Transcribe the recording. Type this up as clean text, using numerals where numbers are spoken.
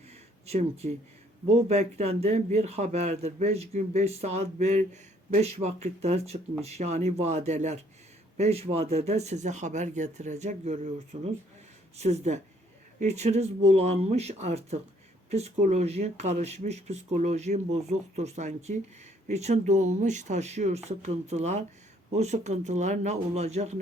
Çünkü bu beklenen bir haberdir. 5 gün, 5 saat, 5 vakitler çıkmış. Yani vadeler. 5 vadede size haber getirecek görüyorsunuz. Sizde. İçiniz bulanmış artık. Psikolojin karışmış, psikolojin bozuktur sanki. İçin dolmuş taşıyor sıkıntılar. Bu sıkıntılar ne olacak?